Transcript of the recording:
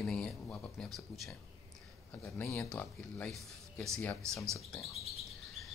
नहीं है, वो आप अपने आप से पूछें। अगर नहीं है तो आपकी लाइफ कैसी है आप समझ सकते हैं।